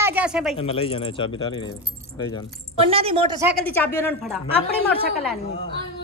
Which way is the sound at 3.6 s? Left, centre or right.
Centre.